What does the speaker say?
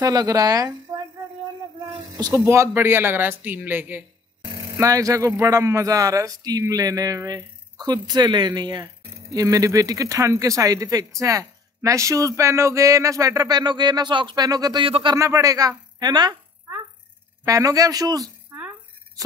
अच्छा लग रहा है? बहुत बढ़िया लग रहा है। उसको बहुत बढ़िया लग रहा है स्टीम लेके। नाइशा को बड़ा मजा आ रहा है स्टीम लेने में, खुद से लेनी है। ये मेरी बेटी के ठंड के साइड इफेक्ट्स हैं। ना शूज पहनोगे, ना स्वेटर पहनोगे, ना सॉक्स पहनोगे, तो ये तो करना पड़ेगा, है ना? पहनोगे आप शूज? हाँ।